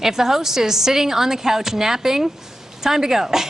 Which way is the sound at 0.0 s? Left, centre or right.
Centre.